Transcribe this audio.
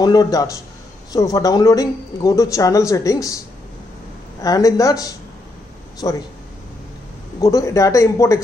Download that. So for downloading, go to channel settings, and in that, sorry, go to data import.